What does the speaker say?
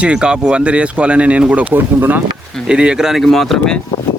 కాపు అందరు వేసుకోవాలని నేను కూడా కోరుకుంటున్నా. ఇది ఎకరానికి మాత్రమే.